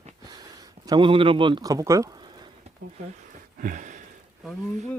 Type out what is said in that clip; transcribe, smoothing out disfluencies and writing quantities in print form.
장군성전 한번 가볼까요? 볼까요? 장군.